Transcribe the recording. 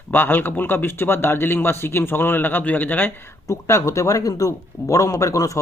বা হালকা ফুলকা বৃষ্টিপাত দার্জিলিং বা সিকিম সংলগ্ন এলাকা দু এক জায়গায় টুকটাক হতে পারে, কিন্তু বড় মাপের কোনো।